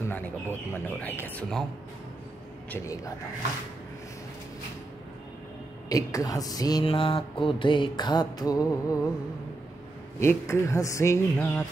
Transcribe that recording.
सुनाने का बहुत मन हो रहा है, क्या सुनाऊं? चलिए गाता हूँ। एक हसीना को देखा तो, एक हसीना।